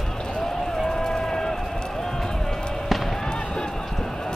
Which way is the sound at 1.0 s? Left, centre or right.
Left.